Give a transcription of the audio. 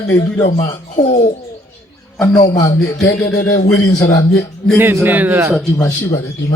နေပြီးတော့မှ ဟိုအနော်မာမြစ် ဝေဒင်စရာမြစ် နေဒင်စရာမြစ်ဆိုတာ ဒီမှာရှိပါတယ်။ ဒီမှာ။